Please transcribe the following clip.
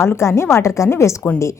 పాలు కానీ వాటర్ కానీ వేసుకోండి.